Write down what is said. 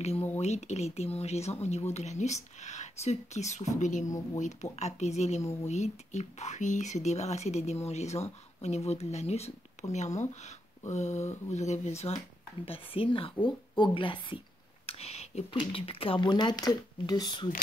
L'hémorroïde et les démangeaisons au niveau de l'anus. Ceux qui souffrent de l'hémorroïde, pour apaiser l'hémorroïde et puis se débarrasser des démangeaisons au niveau de l'anus. Premièrement, vous aurez besoin d'une bassine à eau glacée et puis du bicarbonate de soude.